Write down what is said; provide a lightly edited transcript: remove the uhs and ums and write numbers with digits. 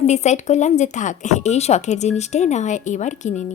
Decide করলাম যে থাক, এই শখের জিনিসটাই না হয় এবার কিনে নিই।